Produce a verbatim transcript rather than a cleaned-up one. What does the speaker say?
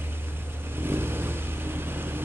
(no speech)